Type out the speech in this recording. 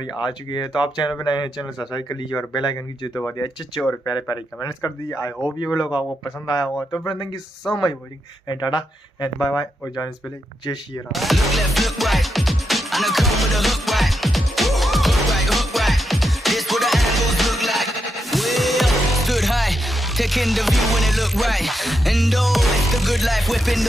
आ चुकी है। तो आप चैनल पर नए हैं, चैनल सब्सक्राइब कर लीजिए और बेल आइकन की दबा दीजिए, अच्छे अच्छे और प्यारे प्यारे कमेंट्स कर दीजिए। I hope ये व्लॉग आपको पसंद आया होगा। तो friend thank you so much watching and tata and bye bye. और जाने से पहले जय Shri Ram. Look left, look right, and I come with a hook right, hook right, hook right. This what the angles look like. Well, stood high, taking the view when it look right. And oh, it's the good life, whipping.